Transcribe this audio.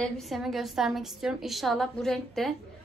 Elbisemi göstermek istiyorum. İnşallah bu renk de